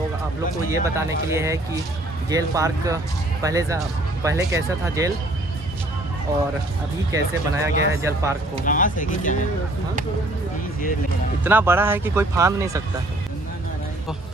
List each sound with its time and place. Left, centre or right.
0.7 s speech: centre
7.1 s speech: centre
8.6 s speech: left
11.4 s speech: centre